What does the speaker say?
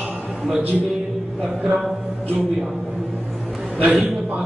मजीरे, तक्र, जो भी आता है। दही में पानी।